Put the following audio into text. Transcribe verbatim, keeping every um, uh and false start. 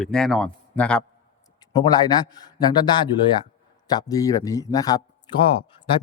แน่นอนนะครับ พวงมาลัยนะยังด้านๆอยู่เลยอ่ะจับดีแบบนี้นะครับ ก็ได้